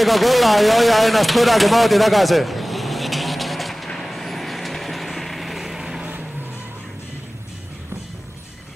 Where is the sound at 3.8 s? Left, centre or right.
Centre.